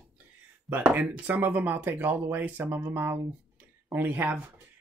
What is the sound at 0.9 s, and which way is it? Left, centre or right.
Speech, right.